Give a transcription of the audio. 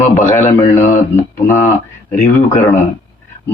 बघायला मिळणं, पुन्हा रिव्ह्यू करणं.